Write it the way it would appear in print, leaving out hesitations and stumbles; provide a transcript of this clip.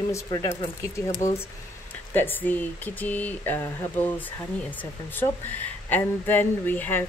Famous product from Kitty Herbals. That's the Kitty Herbals Honey and Saffron Soap. And then we have